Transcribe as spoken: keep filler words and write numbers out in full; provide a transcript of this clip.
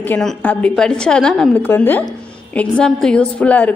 படிக்கணும். அப்படி படித்தா தான் நம்மளுக்கு வந்து எக்ஸாமுக்கு யூஸ்ஃபுல்லாக இருக்கும்.